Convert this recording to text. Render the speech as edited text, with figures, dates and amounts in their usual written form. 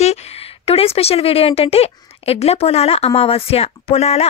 Today special video ఏంటంటే ఎడ్ల పొలాల అమావాస్య. పొలాల